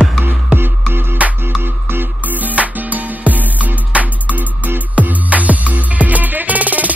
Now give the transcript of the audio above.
(no speech)